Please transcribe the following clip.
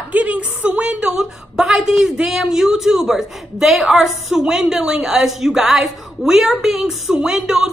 Getting swindled by these damn YouTubers. They are swindling us, you guys. We are being swindled.